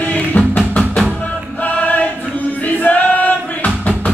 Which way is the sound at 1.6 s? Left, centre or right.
Left.